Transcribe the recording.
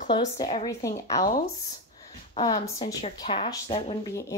Close to everything else. Since your cash, that wouldn't be